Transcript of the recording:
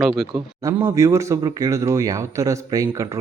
ಹೋಗ್ಬೇಕು. ನಮ್ಮ ವ್ಯೂವರ್ಸ್ ಒಬ್ರು ಕೇಳಿದ್ರು, ಯಾವ ಥರ ಸ್ಪ್ರೇಯಿಂಗ್ ಕಂಟ್ರೋಲ್.